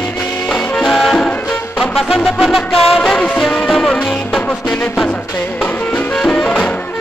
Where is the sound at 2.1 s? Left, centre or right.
Centre.